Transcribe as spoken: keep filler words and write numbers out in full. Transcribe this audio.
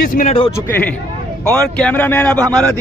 बीस मिनट हो चुके हैं और कैमरामैन अब हमारा।